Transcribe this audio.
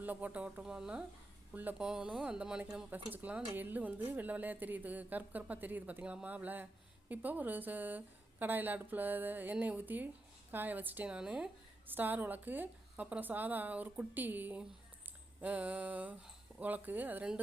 உள்ளே போட்ட ஓட்டோம்னா உள்ளே போகணும். அந்த மாதிரிக்கு நம்ம பிசைஞ்சுக்கலாம். அந்த எள்ளு வந்து வெள்ளை வெள்ளையாக தெரியுது, கருப்பு கருப்பாக தெரியுது பார்த்தீங்களா மாவில். இப்போ ஒரு கடாயில் அடுப்பில் எண்ணெய் ஊற்றி காய வச்சுட்டேன் நான். ஸ்டார் உலக்கு, அப்புறம் சாதா ஒரு குட்டி உலக்கு, அது ரெண்டு.